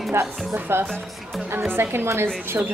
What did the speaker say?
That's the first. And the second one is Children.